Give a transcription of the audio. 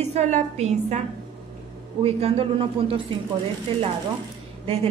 Hizo la pinza ubicando el 1.5 de este lado, desde